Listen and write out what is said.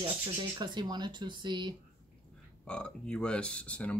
Yesterday because he wanted to see U.S. Cinema.